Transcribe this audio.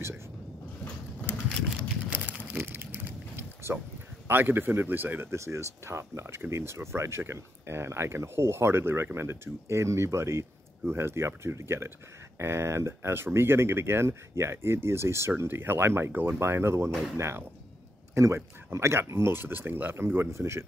Be safe. So, I can definitively say that this is top-notch convenience store fried chicken, and I can wholeheartedly recommend it to anybody who has the opportunity to get it. And as for me getting it again, yeah, it is a certainty. Hell, I might go and buy another one right now. Anyway, I got most of this thing left. I'm going to go ahead and finish it.